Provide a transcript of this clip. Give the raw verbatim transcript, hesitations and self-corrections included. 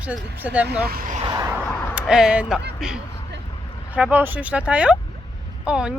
Przede mną. E, no. Chrabąszcze już latają? O.